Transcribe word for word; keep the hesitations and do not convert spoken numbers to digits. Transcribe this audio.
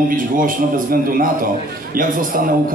Mówić głośno bez względu na to, jak zostanę ukarany.